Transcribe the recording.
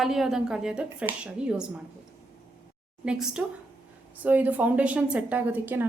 ಖಾಲಿ ಆದಂಗೆ ಖಾಲಿ ಆದಾಗ ಫ್ರೆಶ್ ಆಗಿ ಯೂಸ್ ಮಾಡ್ಬೋದು. ನೆಕ್ಸ್ಟು, ಸೊ ಇದು ಫೌಂಡೇಶನ್ ಸೆಟ್ ಆಗೋದಕ್ಕೆ ನಾನು.